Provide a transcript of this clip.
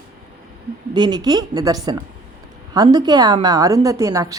దీనికి నిదర్శనం. అందుకే ఆమె అరుంధతి.